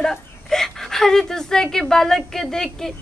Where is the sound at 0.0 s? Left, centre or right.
Centre.